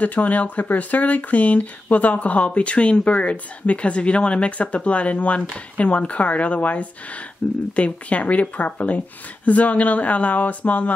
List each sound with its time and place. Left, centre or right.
0.0 s speech: left